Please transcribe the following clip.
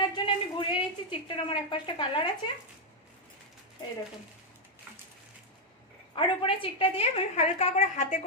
তার জন্য আমি ঘুরিয়ে নিচ্ছি। চিকটার আমার এক পাশটা কালার আছে, এই দেখুন। আর উপরে চিকটা দিয়ে আমি হালকা করে হাতে।